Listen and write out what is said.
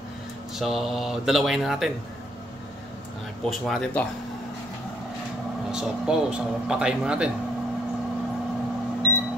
So, dalawain na natin. Post mo natin to. So, post. So, patayin mo natin.